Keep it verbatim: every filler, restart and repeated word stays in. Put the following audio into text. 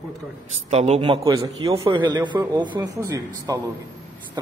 Instalou alguma coisa aqui, ou foi o relé ou foi, ou foi um fusível que instalou aqui.